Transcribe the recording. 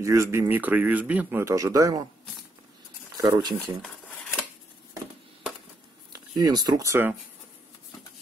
USB, micro USB, но это ожидаемо. Коротенький. И инструкция.